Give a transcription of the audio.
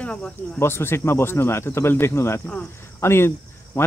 बसको सिटमा बस्नु भएको थियो, तपाईँले देख्नु भएको थियो। अनि।